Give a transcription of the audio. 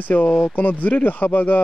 ですよ。このずれる幅が。